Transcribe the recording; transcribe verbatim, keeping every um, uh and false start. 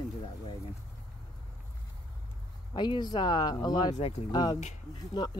Into that wagon. I use uh, a lot of exactly um, not.